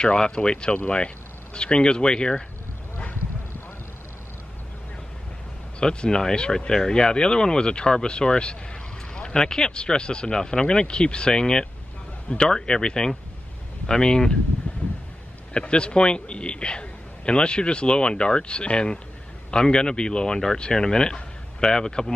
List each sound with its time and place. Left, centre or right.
0.0 s a man's voice: left
5.8 s a man's voice: left
14.7 s a sound: left
15.5 s a man's voice: left